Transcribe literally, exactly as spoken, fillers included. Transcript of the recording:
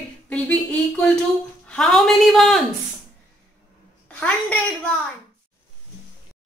Will be equal to how many ones? Hundred one.